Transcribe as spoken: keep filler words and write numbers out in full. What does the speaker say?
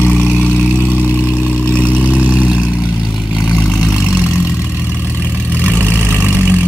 (no speech)